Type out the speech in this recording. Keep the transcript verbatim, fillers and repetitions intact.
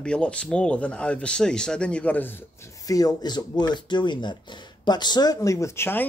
be a lot smaller than overseas. So then you've got to feel, is it worth doing that? But certainly with change.